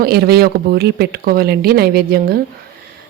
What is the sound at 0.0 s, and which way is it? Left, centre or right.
Speech, right.